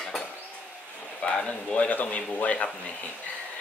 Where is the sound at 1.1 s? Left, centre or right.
Centre.